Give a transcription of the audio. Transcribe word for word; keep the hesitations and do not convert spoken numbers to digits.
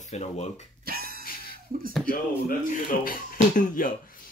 Finn awoke. Yo, that's gonna. Yo.